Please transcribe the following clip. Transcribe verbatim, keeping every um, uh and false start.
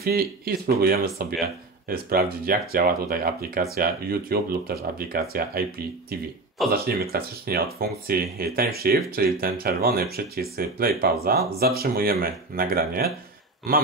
Wi-Fi i spróbujemy sobie sprawdzić, jak działa tutaj aplikacja YouTube lub też aplikacja I P T V. To zacznijmy klasycznie od funkcji Time Shift, czyli ten czerwony przycisk Play Pauza. Zatrzymujemy nagranie. Mamy